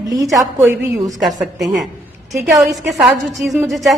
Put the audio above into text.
Bleach आप कोई भी यूज कर सकते हैं, ठीक है। और इसके साथ जो चीज मुझे चाहिए।